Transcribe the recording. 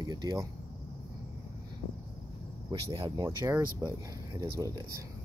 Good deal. Wish they had more chairs, but it is what it is.